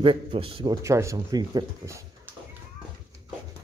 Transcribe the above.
Breakfast. Go try some free breakfast.